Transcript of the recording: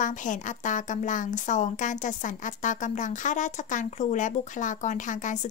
วางแผนอัตรากำลัง 2. การจัดสรรอัตรากำลังข้าราชการครูและบุคลากรทางการศึก